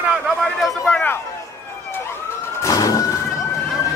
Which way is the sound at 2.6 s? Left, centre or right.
Left.